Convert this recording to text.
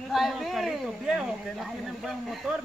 Carritos viejos que no tienen buen motor.